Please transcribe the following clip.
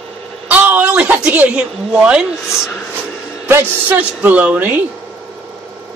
Oh, I only have to get hit once? That's such baloney.